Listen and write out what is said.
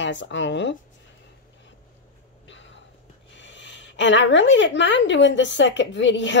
Has on. And I really didn't mind doing the second video.